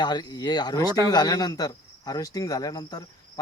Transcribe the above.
हे हार्वेस्टिंग झाल्यानंतर.